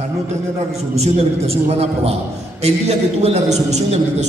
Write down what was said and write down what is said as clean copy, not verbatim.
No tener la resolución de habilitación urbana aprobada. El día que tuve la resolución de habilitación